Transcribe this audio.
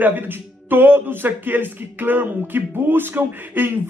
A vida de todos aqueles que clamam, que buscam em